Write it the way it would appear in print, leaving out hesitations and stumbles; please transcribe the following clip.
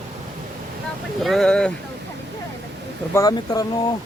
तर बघा मित्रांनो.